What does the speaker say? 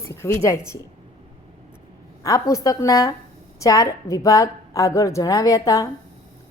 શીખવી જાય છે. આ પુસ્તકના ચાર વિભાગ આગળ જણાવ્યા હતા.